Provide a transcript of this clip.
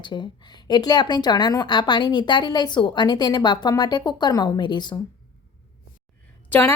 છે, એટલે આપણે ચણાનું આ પાણી નિતારી લઈશું અને તેને બાફવા માટે કુકરમાં ઉમેરીશું. ચણા.